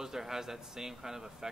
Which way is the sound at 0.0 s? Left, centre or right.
Centre.